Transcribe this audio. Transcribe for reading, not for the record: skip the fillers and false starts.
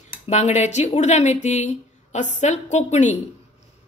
बांगड्याची उडदा मेथी, अस्सल कोकणी.